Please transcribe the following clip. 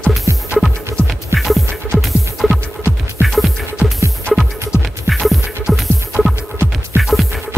(no speech)